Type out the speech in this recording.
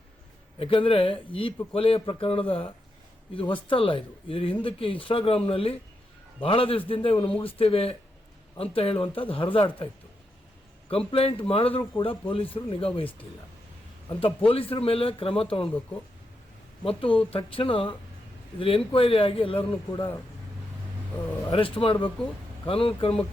ಯಾಕಂದರೆ ಈ ಕೊಲೆಯ ಪ್ರಕರಣದ ಇದು ಹೊಸ್ತಲ್ಲ ಇದು. ಇದರ ಹಿಂದಕ್ಕೆ ಇನ್ಸ್ಟಾಗ್ರಾಮ್ನಲ್ಲಿ ಬಹಳ ದಿವಸದಿಂದ ಇವನು ಮುಗಿಸ್ತೇವೆ ಅಂತ ಹೇಳುವಂಥದ್ದು ಹರಿದಾಡ್ತಾ ಇತ್ತು. ಕಂಪ್ಲೇಂಟ್ ಮಾಡಿದ್ರೂ ಕೂಡ ಪೊಲೀಸರು ನಿಗಾ ವಹಿಸಲಿಲ್ಲ. ಅಂತ ಪೊಲೀಸರ ಮೇಲೆ ಕ್ರಮ ತಗೊಳ್ಬೇಕು ಮತ್ತು ತಕ್ಷಣ ಇದರ ಎನ್ಕ್ವೈರಿ ಆಗಿ ಎಲ್ಲರನ್ನೂ ಕೂಡ ಅರೆಸ್ಟ್ ಮಾಡಬೇಕು, ಕಾನೂನು ಕ್ರಮಕ್ಕೆ.